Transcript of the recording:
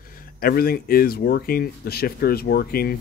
Everything is working. The shifter is working.